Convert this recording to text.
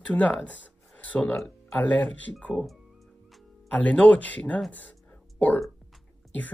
To nuts. Sono allergico alle noci, nuts. Or if